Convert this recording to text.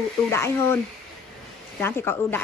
ưu đãi hơn. Giá thì có ưu đãi.